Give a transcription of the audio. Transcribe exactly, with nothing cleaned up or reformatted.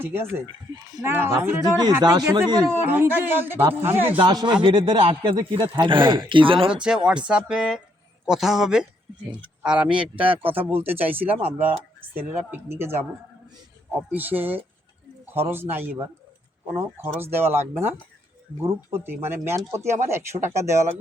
ঠিক আছে? না, ভাবছি কি যাওয়ার সময় কি ভাবছি কি যাওয়ার সময় গেটের ধারে আটকাছে কিটা থাকবে। হ্যাঁ, কি যেন। আর হচ্ছে হোয়াটসঅ্যাপে কথা হবে। আর আমি একটা কথা বলতে চাইছিলাম, আমরা ছেলেরা পিকনিকে যাব, অফিসে খরচ নাই, এবার কোনো খরচ দেওয়া লাগবে না। গ্রুপ প্রতি মানে ম্যান প্রতি আমার একশো টাকা দেওয়া লাগবে।